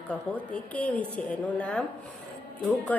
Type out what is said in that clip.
કહો તે કેવી છે? એનું નામ હું.